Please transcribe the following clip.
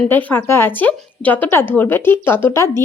ফাঁকা আছে, যতটা ধরবে ঠিক ততটা দিয়ে।